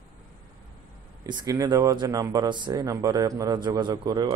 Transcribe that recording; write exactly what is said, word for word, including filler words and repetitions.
স্ক্রিনে দেওয়া যে নাম্বার আছে, এই নাম্বারে আপনারা যোগাযোগ করেও।